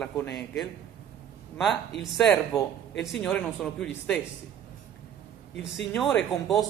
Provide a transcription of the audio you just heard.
Con Hegel, ma il servo e il Signore non sono più gli stessi. Il Signore è composto